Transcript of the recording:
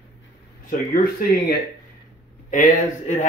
So you're seeing it as it